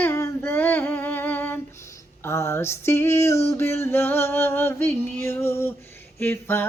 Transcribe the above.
And then I'll still be loving you if I